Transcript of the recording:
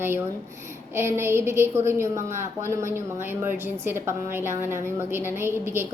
Ngayon. And naibigay ko rin yung mga kung ano man yung mga emergency na pangangailangan namin mag-ina, naibigay ko.